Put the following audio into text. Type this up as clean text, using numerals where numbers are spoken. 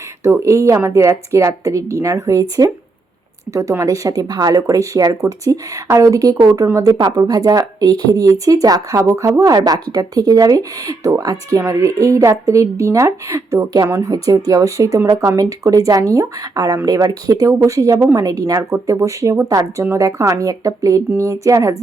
তো এই আমাদের আজকে রাত্রের ডিনার হয়েছে। তো তোমাদের সাথে ভালো করে শেয়ার করছি। আর ওদিকে কৌটোর মধ্যে পাঁপড় ভাজা রেখে দিয়েছি, যা খাবো খাবো আর বাকিটা থেকে যাবে। তো আজকে আমাদের এই রাত্রের ডিনার তো কেমন হয়েছে অতি অবশ্যই তোমরা কমেন্ট করে জানিও। আর আমরা এবার খেতেও বসে যাব, মানে ডিনার করতে বসে যাব। তার জন্য দেখো আমি একটা প্লেট নিয়েছি আর হাজব্যান্ড।